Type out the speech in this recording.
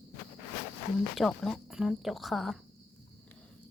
มันเจาะแล้วมันเจาะขา